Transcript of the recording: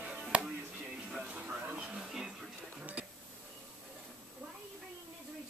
Louis is James' best friend. He is protected. Why are you bringing misery?